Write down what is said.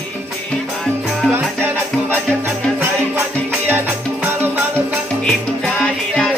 Baca laku baca tanah sai patiki anakku malo-malo. Ibunda.